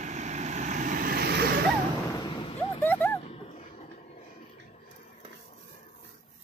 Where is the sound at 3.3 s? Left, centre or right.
Left.